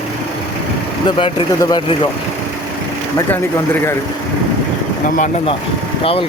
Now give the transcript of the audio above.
இந்த பேட்டரிக்கும் மெக்கானிக் வந்திருக்காரு. நம்ம அண்ணன் தான் காவல்.